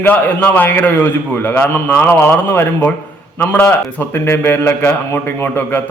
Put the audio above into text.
എന്നാ ഭയങ്കര യോജിപ്പുമില്ല. കാരണം നാളെ വളർന്നു വരുമ്പോൾ നമ്മുടെ സ്വത്തിന്റെയും പേരിലൊക്കെ അങ്ങോട്ടും ഇങ്ങോട്ടും ഒക്കെ.